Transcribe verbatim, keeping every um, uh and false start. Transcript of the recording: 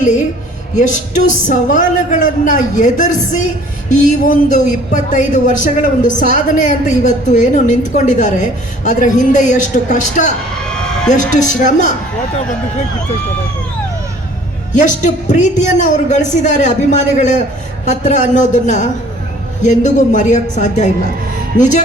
ಎಷ್ಟು ಸವಾಲುಗಳನ್ನು ಎದುರಿಸಿ ಈ ಒಂದು ಇಪ್ಪತ್ತೈದು ವರ್ಷಗಳ ಒಂದು ಸಾಧನೆ ಅಂತ ಇವತ್ತು ಏನು ನಿಂತ್ಕೊಂಡಿದ್ದಾರೆ, ಅದರ ಹಿಂದೆ ಎಷ್ಟು ಕಷ್ಟ, ಎಷ್ಟು ಶ್ರಮ, ಎಷ್ಟು ಪ್ರೀತಿಯನ್ನು ಅವರು ಗಳಿಸಿದ್ದಾರೆ ಅಭಿಮಾನಿಗಳ ಹತ್ರ ಅನ್ನೋದನ್ನ ಎಂದಿಗೂ ಮರೆಯೋಕ್ಕೆ ಸಾಧ್ಯ ಇಲ್ಲ. ನಿಜ.